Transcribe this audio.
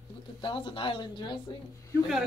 With the Thousand Island dressing? You got